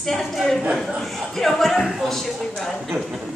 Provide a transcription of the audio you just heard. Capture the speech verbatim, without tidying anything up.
Extended, you know, whatever bullshit we read.